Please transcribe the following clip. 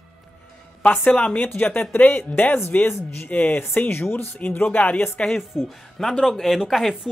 Parcelamento de até 10 vezes sem juros em drogarias Carrefour. No Carrefour.